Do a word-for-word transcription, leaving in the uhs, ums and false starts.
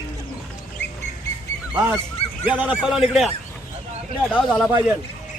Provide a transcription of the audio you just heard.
बस या दादा, पळवा इकडे या. इकडे या, डाव झाला पाहिजे.